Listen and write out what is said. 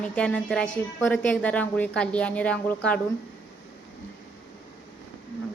आणि त्यानंतर अशी परत एकदा रांगोळी काढली आणि रांगोळी काढून.